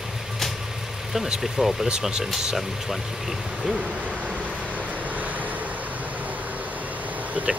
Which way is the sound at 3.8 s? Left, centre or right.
Right.